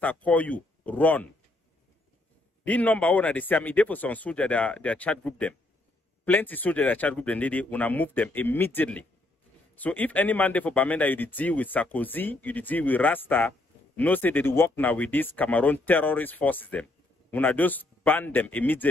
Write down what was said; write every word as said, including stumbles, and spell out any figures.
Call you, run. The number one at the same, e dey for some soldier their, their chat group them. Plenty soldier their chat group them, they, they una move them immediately. So if any man dey for Bamenda, you dey deal with Sarkozy, you dey deal with Rasta, no say they dey work now with these Cameroon terrorist forces them. Una just ban them immediately.